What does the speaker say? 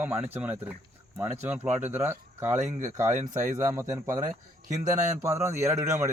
ಮಾಣಿಚಮನ್ ಐತ್ರಿ. ಮಾಣಿಚಮನ್ ಪ್ಲಾಟ್ ಇದ್ರ ಕಾಳಿನ ಸೈಜ. ಮತ್ತೇನಪ್ಪ ಅಂದ್ರೆ ಹಿಂದೆನ ಏನಪ್ಪ ಅಂದ್ರೆ ಒಂದು ಎರಡು ವಿಡಿಯೋ ಮಾಡಿ.